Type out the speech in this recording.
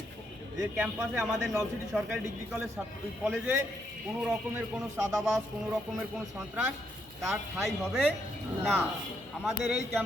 যে ক্যাম্পাসে আমাদের নলছিটি সরকারি ডিগ্রি কলেজে কোনো রকমের কোনো চাঁদাবাজ, কোনো রকমের কোনো সন্ত্রাস তার ঠাঁই হবে না। আমাদের এই।